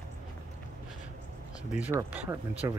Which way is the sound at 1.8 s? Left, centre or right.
Centre.